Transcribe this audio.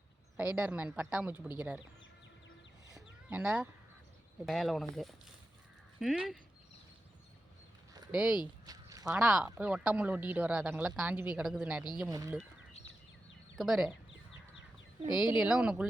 Spiderman பட்டாம்பூச்சி பிடிக்கிறாரு. ஏண்டா வேலை உனக்கு? ம், டேய் வாடா, போய் ஒட்டா முள் ஒட்டிக்கிட்டு வராது. அங்கெல்லாம் காஞ்சி போய் கிடக்குது நிறைய முள். இங்கே பாரு, டெய்லியெல்லாம் உன்னை குளி.